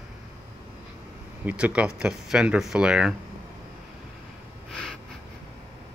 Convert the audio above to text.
We took off the fender flare.